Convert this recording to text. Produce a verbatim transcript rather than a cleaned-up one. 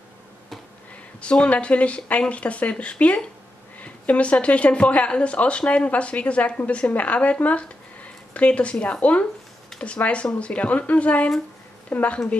So natürlich eigentlich dasselbe Spiel. Ihr müsst natürlich dann vorher alles ausschneiden, was wie gesagt ein bisschen mehr Arbeit macht. Dreht das wieder um. Das Weiße muss wieder unten sein. Dann machen wir